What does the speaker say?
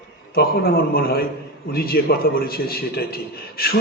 তখন আমার মনে হয় উনি যে কথা বলেছেন সেটাই ঠিক।